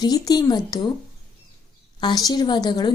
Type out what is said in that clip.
ಪ್ರೀತಿ ಮತ್ತು ಆಶೀರ್ವಾದಗಳು.